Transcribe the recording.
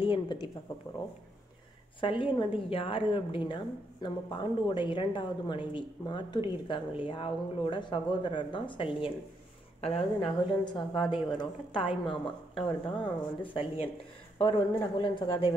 சல்லியன் பற்றி பார்க்க போகிறோம். சல்லியன் வந்து யார் அப்படின்னா, நம்ம பாண்டுவோட இரண்டாவது மனைவி மாத்துரி இருக்காங்க இல்லையா, அவங்களோட சகோதரர் தான் சல்லியன். அதாவது நகுலன் சகாதேவனோட தாய் மாமா அவர் தான் வந்து சல்லியன். அவர் வந்து நகுலன் சகாதேவன்.